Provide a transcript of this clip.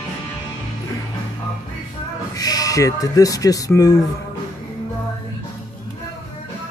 Shit, did this just move?